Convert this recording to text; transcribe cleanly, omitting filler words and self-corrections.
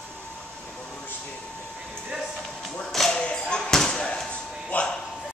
I don't understand it, man. I do this. Work that ass. Work those abs. What?